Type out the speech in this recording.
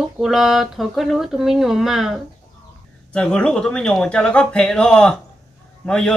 Cô là thọ có lúa tụi mình nhỏ mà. Giờ có lúc của tụi mình nhỏ cha là có phê thôi mà giờ.